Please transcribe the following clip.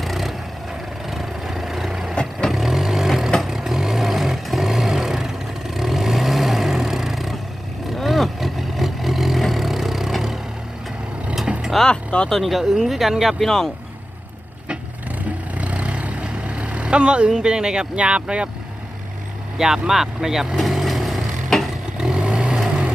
ต่อตัวนี้ก็อึงคือกันครับพี่น้อง คำว่าอึงเป็นยังไงครับหยาบนะครับ หยาบมากนะครับ